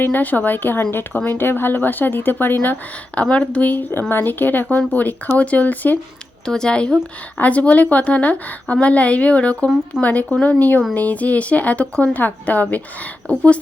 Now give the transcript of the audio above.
না, সবাইকে 100 কমেন্টের ভালোবাসা দিতে পারি না। আমার দুই মানিকের এখন পরীক্ষাও চলছে। তো যাই হোক, আজ বলে কথা না, আমার লাইভে ওরকম মানে কোনো নিয়ম নেই যে এসে এতক্ষণ থাকতে হবে। উপস্থিত।